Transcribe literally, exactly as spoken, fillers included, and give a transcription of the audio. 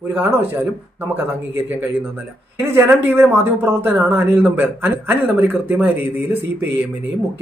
ഒരു കാരണവശാലും നമുക്കത് അംഗീകരിക്കാൻ കഴിയുന്നതല്ല. ഇനി ജനം ടി വിയിലെ മാധ്യമപ്രവർത്തകനാണ് അനിൽ നമ്പ്യാർ. അനിൽ നമ്പ്യാർ കൃത്യമായ രീതിയിൽ C P I എമ്മിനെയും.